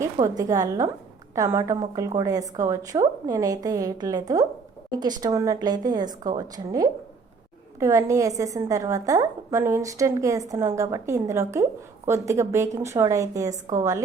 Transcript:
కొద్దిగా అల్లం, టమాటా ముక్కలు కూడా వేసుకోవచ్చు. నేనైతే వేయట్లేదు, మీకు ఇష్టం ఉన్నట్లయితే వేసుకోవచ్చండి. ఇప్పుడు ఇవన్నీ వేసేసిన తర్వాత మనం ఇన్స్టెంట్గా వేస్తున్నాం కాబట్టి ఇందులోకి కొద్దిగా బేకింగ్ సోడా అయితే వేసుకోవాలి.